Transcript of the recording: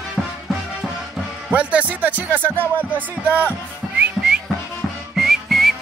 Vueltecita, chicas, acá, vueltecita.